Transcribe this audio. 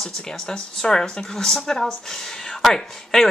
Against us. Sorry, I was thinking of something else. All right. Anyway.